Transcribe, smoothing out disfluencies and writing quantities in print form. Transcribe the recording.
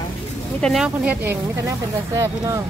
มีแต่แนวเพิ่นเฮ็ดเอง มีแต่แนวเป็นตาแซ่บพี่น้อง